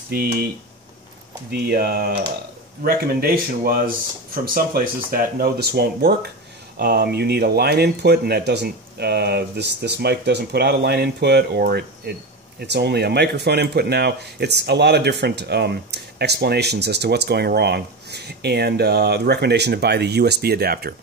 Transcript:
The recommendation was from some places that no, this won't work. You need a line input, and that doesn't this mic doesn't put out a line input, or it's only a microphone input now. It's a lot of different explanations as to what's going wrong, and the recommendation to buy the USB adapter.